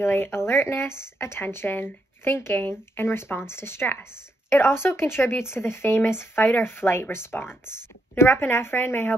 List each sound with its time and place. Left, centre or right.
0.0 s speech: left